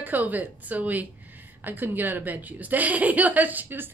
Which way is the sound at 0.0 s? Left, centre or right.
Right.